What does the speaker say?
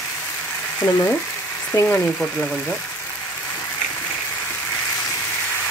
நம்ம spring onion போட்டுடலாம் கொஞ்சம்.